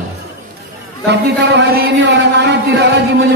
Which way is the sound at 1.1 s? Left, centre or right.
Right.